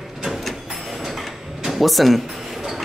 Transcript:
Listen.